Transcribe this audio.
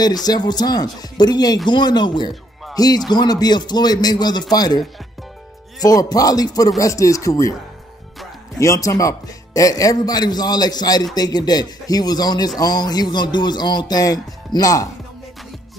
It several times, but he ain't going nowhere. He's going to be a Floyd Mayweather fighter for probably for the rest of his career. You know what I'm talking about? Everybody was all excited thinking that he was on his own. He was going to do his own thing. Nah.